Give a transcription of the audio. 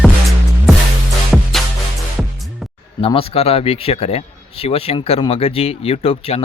ನಮಸ್ಕಾರ ವೀಕ್ಷಕರೇ, Shivashankar ಮಗಜಿ YouTube channel.